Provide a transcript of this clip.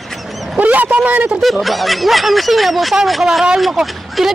Waryaa tamaana tartiib. Waa xanuunsan yahay, boosaan uu qabaa, raali noqo. Ila.